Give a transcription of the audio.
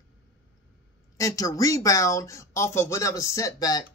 And to rebound off of whatever setback